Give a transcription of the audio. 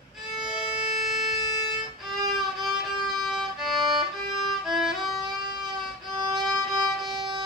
(no speech)